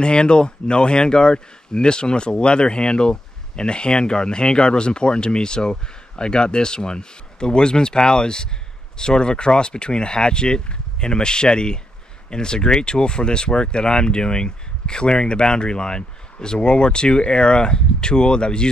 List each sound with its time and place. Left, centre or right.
0.0 s speech: left